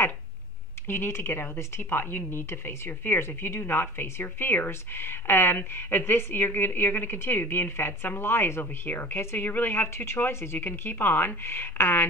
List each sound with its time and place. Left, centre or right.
0.8 s speech: left